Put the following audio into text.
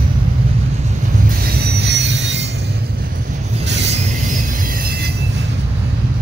(no speech)